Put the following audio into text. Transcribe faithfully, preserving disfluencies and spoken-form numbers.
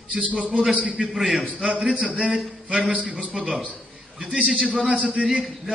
Сільськогосподарських підприємств та тридцять дев'ять фермерських господарств. дві тисячі дванадцятий рік для